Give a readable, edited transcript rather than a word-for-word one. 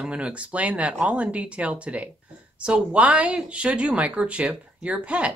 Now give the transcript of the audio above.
I'm going to explain that all in detail today. So why should you microchip your pet?